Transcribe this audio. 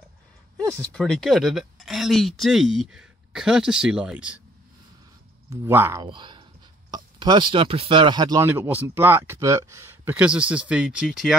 This is pretty good. An LED courtesy light. Wow. Personally, I prefer a headline if it wasn't black, but because this is the GTS,